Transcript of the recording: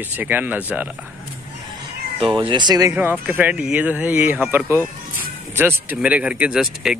पीछे का नज़ारा। तो जैसे देख रहे हो आपके फ्रेंड, ये जो है ये यहाँ पर को जस्ट मेरे घर के जस्ट एक।